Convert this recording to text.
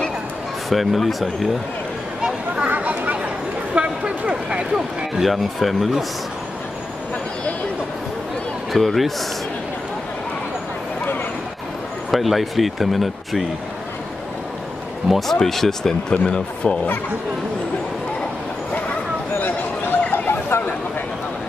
Families are here. Young families, tourists. Quite lively Terminal 3. More spacious than Terminal 4.